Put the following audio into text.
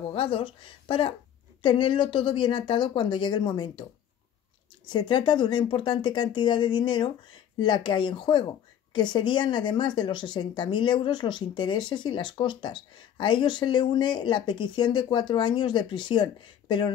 Abogados para tenerlo todo bien atado cuando llegue el momento. Se trata de una importante cantidad de dinero la que hay en juego, que serían, además de los 60.000 euros, los intereses y las costas. A ellos se le une la petición de 4 años de prisión, pero